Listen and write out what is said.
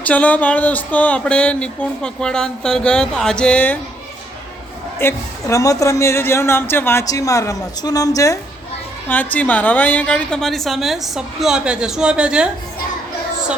ચલો બાળ દોસ્તો, આપણે નિપુણ પખવાડા અંતર્ગત આજે એક રમત રમીએ છીએ, જેનું નામ છે વાંચી માર રમત. શું નામ છે? વાંચી માર. હવે અહીંયા ગાડી તમારી સામે શબ્દો આપ્યા છે. શું આપ્યા છે?